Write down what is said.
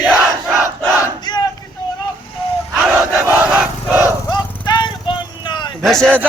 দিয়েছি তো রক্ত, আরো দেব রক্ত, রক্তের বন্যায় ভেসে।